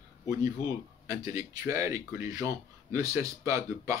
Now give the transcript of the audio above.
Au niveau intellectuel et que les gens ne cessent pas de parler.